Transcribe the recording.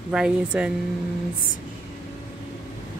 Raisins.